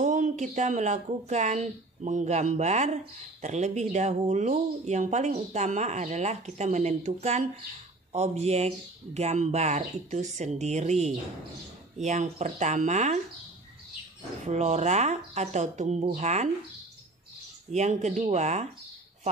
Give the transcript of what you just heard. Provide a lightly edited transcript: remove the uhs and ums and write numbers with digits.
Sebelum kita melakukan menggambar, terlebih dahulu yang paling utama adalah kita menentukan objek gambar itu sendiri. Yang pertama, flora atau tumbuhan. Yang kedua,